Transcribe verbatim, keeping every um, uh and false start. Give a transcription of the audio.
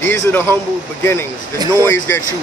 These are the humble beginnings, the noise that you